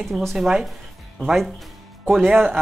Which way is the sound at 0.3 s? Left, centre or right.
Centre.